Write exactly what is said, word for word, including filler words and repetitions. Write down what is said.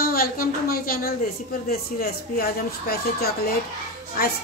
Welcome to my channel Desi Pardesi recipe. आज हम special chocolate ice.